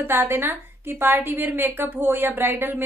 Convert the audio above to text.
बता देना कि party wear makeup हो या ब्राइडल।